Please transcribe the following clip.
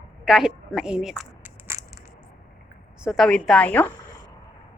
Kahit mainit. So, tawid tayo.